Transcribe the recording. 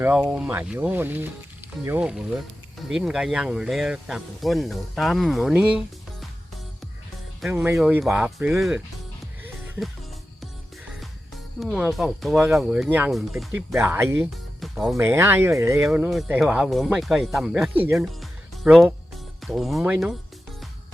เรามาโยนี่โยเบิดดินก็ยังแล้วตามคนต่างตั้มหมอนี้ ตั้งไม่โรยบาปหรือ มัวของตัวก็เหมือนยังเป็นทิพย์หลาย พ่อแม่ให้ไว้แล้วนู้แต่ว่าผมไม่เคยทำไรอยู่นู้นปลูกตุ่มไว้นู้น